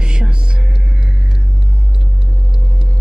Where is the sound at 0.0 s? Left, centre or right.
Right.